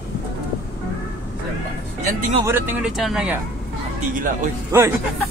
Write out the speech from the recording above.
Jangan tengok bodoh, tengok dia macam mana ya. Mati gila. Oi. Oi.